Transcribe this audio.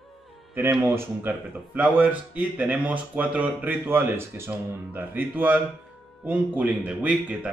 Tenemos un Carpet of Flowers y tenemos cuatro rituales, que son un Dark Ritual, un Cooling the Weak, que